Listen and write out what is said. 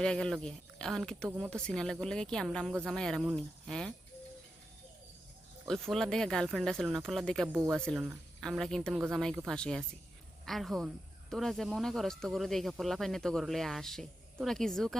গেল গিয়ে। এখন কি তোকে মতো সিনা লাগল লাগে কি আমরা আমগো জামাই আরামুনি? হ্যাঁ, ওই ফোলার দেখে গার্লফ্রেন্ড আসলো না, ফোলার দেখে বউ আসছিল না, আমরা কিন্তু আমগো জামাইকে ফাঁসে আছি। আর হন, তোরা যে মনে করস তো করে দেখে ফোলা ফাইনে তো করলে আসে, তোরা কি জোকা?